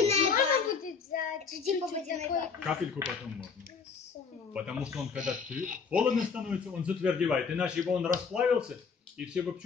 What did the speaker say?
Можно будет взять чуть-чуть такой? Капельку потом можно. Потому что он, когда холодно становится, он затвердевает. Иначе бы он расплавился, и все бы.